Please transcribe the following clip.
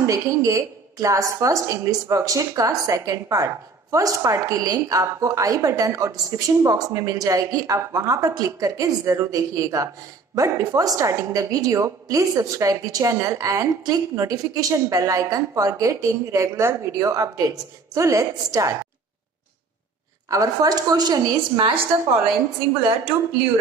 देखेंगे class first English worksheet का second part. First part की link आपको आई बटन और डिस्क्रिप्शन बॉक्स में मिल जाएगी, आप वहां पर क्लिक करके जरूर देखिएगा। But before starting the video, please subscribe the channel and click notification bell icon for getting regular video updates. So let's start. Our first question is match the following singular to plural.